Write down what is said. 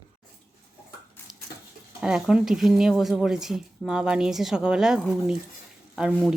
আর এখন টিফিন নিয়ে বসে পড়েছি। মা বানিয়েছে সকালবেলা ঘুগনি আর মুড়ি।